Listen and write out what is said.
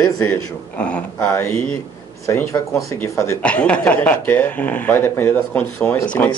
Desejo. Aí, se a gente vai conseguir fazer tudo que a gente quer, vai depender das condições, que nem